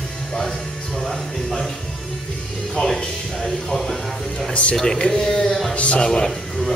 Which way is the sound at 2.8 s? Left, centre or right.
Centre.